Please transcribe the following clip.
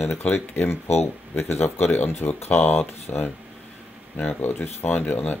Going to click import because I've got it onto a card, so now I've got to just find it on that.